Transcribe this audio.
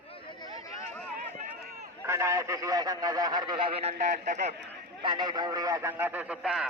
Khandala CC या संघाचं हार्दिक अभिनंदन, तसेच चांदेल ठोंबरी या संघाचं सुद्धा.